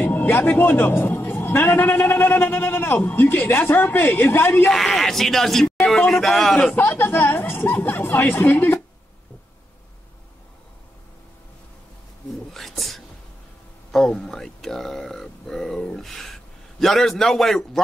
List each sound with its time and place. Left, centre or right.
0.0 s a man's voice: left
4.6 s speech: centre
6.7 s a man's voice: left
12.5 s whispering: centre
13.9 s a sound: centre
16.8 s speech: centre